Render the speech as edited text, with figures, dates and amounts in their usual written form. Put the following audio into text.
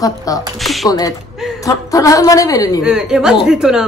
かった。結構ね、トラウマレベルに。うん、いや、マジでトラウ